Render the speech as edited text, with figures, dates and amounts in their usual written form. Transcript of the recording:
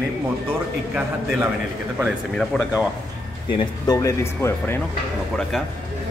Motor y caja de la Benelli. ¿Qué te parece? Mira por acá abajo. Tienes doble disco de freno, uno por acá.